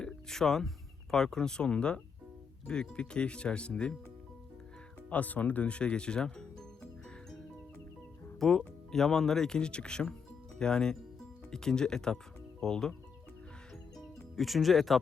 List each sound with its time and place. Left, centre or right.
0.0 s music: centre
1.1 s speech: centre
5.0 s speech: left
8.4 s speech: centre
14.0 s music: centre